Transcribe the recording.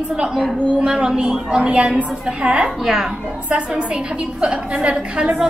A lot more warmer on the ends of the hair. Yeah. So that's what I'm saying. Have you put another colour on?